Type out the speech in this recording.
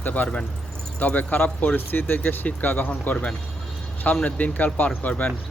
পারবেন। তবে খারাপ পরিস্থিতি থেকে শিক্ষা গ্রহণ করবেন, সামনের দিনকাল পার করবেন।